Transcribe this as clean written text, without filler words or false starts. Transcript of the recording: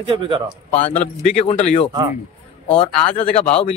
बीघा। 5, मतलब बीघे कुंटल यो। हाँ। और आज रा जका भाव मिले।